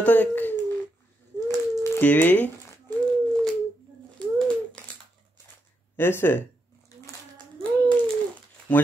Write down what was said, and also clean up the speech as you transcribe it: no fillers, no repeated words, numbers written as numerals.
तो एक कीवी ऐसे।